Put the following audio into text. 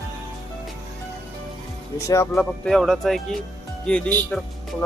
विषय आपला फक्त एवढाच आहे की गेली तर.